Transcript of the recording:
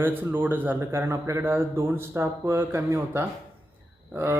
Load झालं, कारण आपल्याकडं आज दोन स्टाफ कमी होता.